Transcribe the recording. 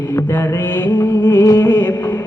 จะรีบ